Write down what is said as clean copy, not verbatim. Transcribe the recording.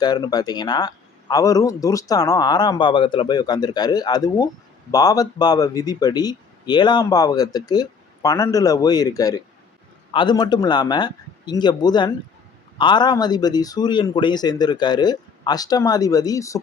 இருக்காருன்னு பார்த்தீங்கன்னா, அவரும் துர்ஸ்தானம் 6ஆம் பாவகத்தில் போய் உட்காந்துருக்காரு. அதுவும் பாவத் பாவ விதிப்படி 7ஆம் பாவகத்துக்கு 12ல் போய் இருக்காரு. அது மட்டும் இல்லாமல் இங்கே புதன் 6ஆம் அதிபதி சூரியன் கூடயும் சேர்ந்துருக்காரு. அஷ்டமாதிபதி.